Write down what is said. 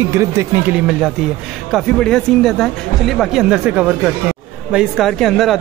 Grip देखने के लिए मिल जाती है। काफ़ी बढ़िया सीन रहता है। चलिए बाकी अंदर से कवर करते हैं। भाई इस कार के अंदर।